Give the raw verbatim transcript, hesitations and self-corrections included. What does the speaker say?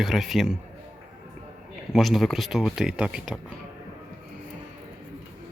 Графін. Можна використовувати і так, і так.